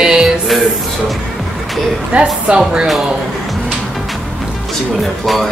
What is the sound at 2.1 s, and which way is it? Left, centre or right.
Speech, right.